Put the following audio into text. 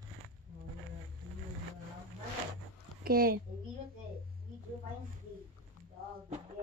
¿Qué? El virus de.